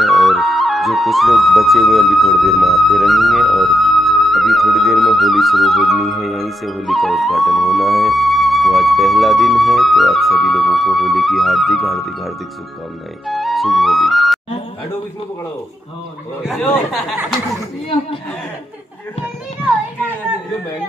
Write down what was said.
और जो कुछ लोग बचे हुए हैं अभी थोड़ी देर में आते रहेंगे। और अभी थोड़ी देर में होली शुरू होनी है, यहीं से होली का उद्घाटन होना है। तो आज पहला दिन है, तो आप सभी लोगों को होली की हार्दिक हार्दिक हार्दिक शुभकामनाएं। शुभ होली। हेड ऑफिस में पकड़ाओ।